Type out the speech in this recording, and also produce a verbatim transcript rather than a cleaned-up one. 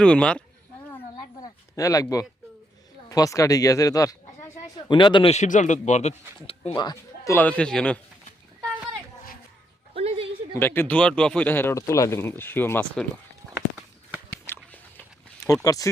মার। লাগবে না। হ্যাঁ, লাগবো। ফসকা ঠিক আছে রে তোর। উনি আদর শিব জল ভরতে তোলা যাচ্ছে কেন? ব্যাগটি ধোয়া টুয়া ফুইরা হেরা ওটা তোলা দিন, শিব মাছ করব। ফুটকাট।